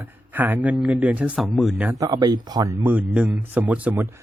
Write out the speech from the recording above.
หาเงินเงินเดือนฉัน20,000นะต้องเอาไปผ่อน10,000สมมติ